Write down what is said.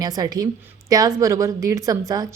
त्याचबरोबर 1.5 चमचा.